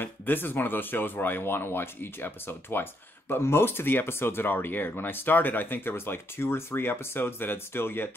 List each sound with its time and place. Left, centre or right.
0.0 s speech: left